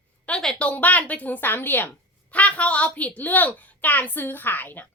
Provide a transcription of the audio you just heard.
ตั้งแต่ตรงบ้านไปถึงสามเหลี่ยม ถ้าเขาเอาผิดเรื่องการซื้อขายน่ะ